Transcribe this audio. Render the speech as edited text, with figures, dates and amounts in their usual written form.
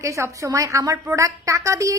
সব সময় আমার প্রোডাক্ট টাকা দিয়ে।